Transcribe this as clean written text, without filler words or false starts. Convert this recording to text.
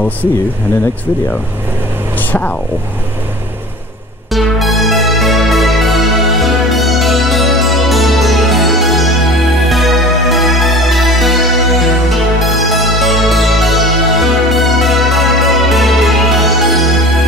I'll see you in the next video. Ciao.